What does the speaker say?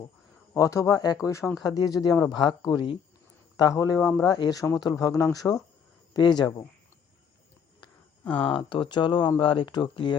অথবা একই সংখ্যা দিয়ে যদি আমরা ভাগ করি তাহলেও আমরা এর সমতুল ভগ্নাংশ পেয়ে যাব। তো চলো আমরা আর একটু ক্লিয়ার।